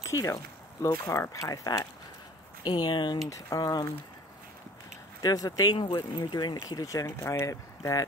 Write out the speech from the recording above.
Keto, low carb, high fat. And there's a thing when you're doing the ketogenic diet that